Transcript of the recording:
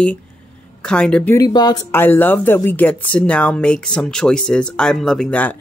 Kinder Beauty Box. I love that we get to now make some choices. I'm loving that.